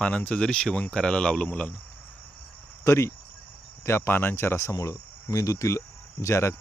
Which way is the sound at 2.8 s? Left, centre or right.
Left.